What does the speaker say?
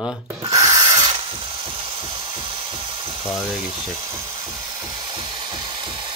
Kahveye geçecek.